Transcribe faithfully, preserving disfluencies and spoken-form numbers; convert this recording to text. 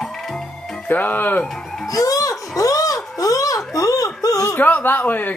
Go. Just go that way.